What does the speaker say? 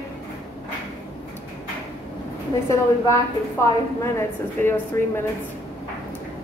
They said they'll be back in 5 minutes. This video is 3 minutes.